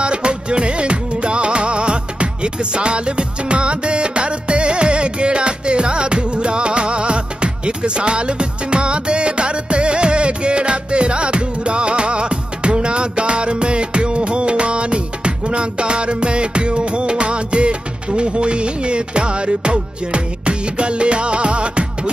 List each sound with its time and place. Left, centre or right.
0.0 s music: right